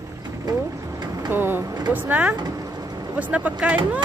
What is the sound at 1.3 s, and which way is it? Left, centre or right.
Vehicle, right.